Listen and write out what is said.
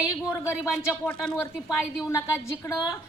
गोरगरिबांच्या पोटांवरती पाय देऊ नका. जिकडं.